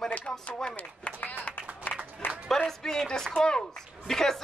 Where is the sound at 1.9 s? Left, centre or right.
Left.